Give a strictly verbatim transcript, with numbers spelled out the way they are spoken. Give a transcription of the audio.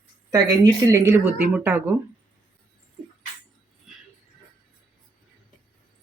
തികഞ്ഞിട്ടില്ലെങ്കിൽ ബുദ്ധിമുട്ടാകും.